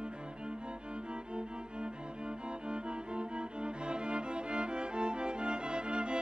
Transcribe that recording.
(no speech)